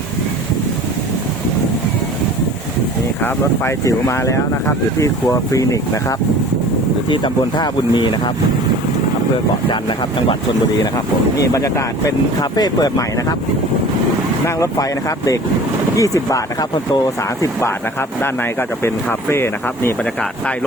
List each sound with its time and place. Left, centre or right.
3.2 s speech: left
3.8 s speech: left
7.1 s speech: left
11.5 s speech: left
12.4 s speech: left
14.4 s speech: left
19.3 s speech: left